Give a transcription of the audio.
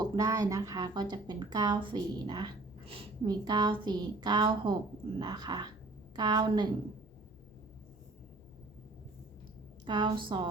ได้นะคะก็จะเป็น 94 นะ มี 94 96 นะคะ 91 92